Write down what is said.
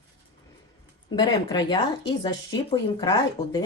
Беремо края і защіпуємо край один.